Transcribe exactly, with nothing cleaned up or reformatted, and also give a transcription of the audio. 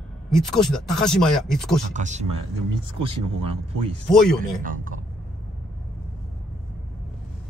三越だ。高島屋、三越。高島屋。でも三越の方がなんかぽいっすね。ぽいよね。なんか。